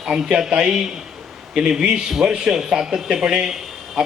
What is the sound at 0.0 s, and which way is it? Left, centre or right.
A man's voice, centre.